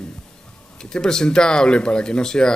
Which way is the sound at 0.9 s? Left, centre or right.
Centre.